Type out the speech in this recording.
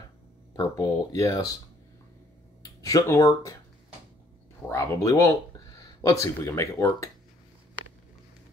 Purple, yes. Shouldn't work. Probably won't. Let's see if we can make it work.